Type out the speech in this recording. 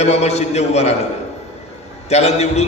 मामा शिंदे उभा राहणार आहे, त्याला निवडून.